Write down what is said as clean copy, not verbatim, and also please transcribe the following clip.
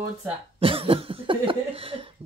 Water.